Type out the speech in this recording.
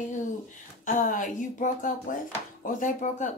Who you broke up with, or they broke up.